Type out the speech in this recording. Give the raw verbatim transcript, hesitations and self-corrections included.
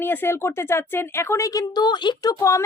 নিয়ে সেল করতে চাচ্ছেন, এখনই কিন্তু একটু কমে।